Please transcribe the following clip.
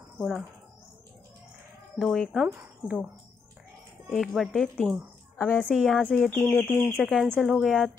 गुणा 2 एकम 2, 1/3। अब ऐसे ही यहाँ से ये 3 ये 3 से कैंसिल हो गया।